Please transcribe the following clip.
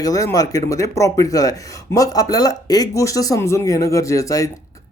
करताय? मार्केटमध्ये प्रॉफिट करताय. मग आपल्याला एक गोष्ट समजून घेणं गरजेचं आहे.